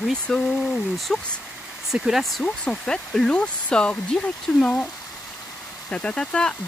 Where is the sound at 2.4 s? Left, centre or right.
Centre.